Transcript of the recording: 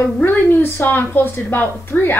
A really new song posted about 3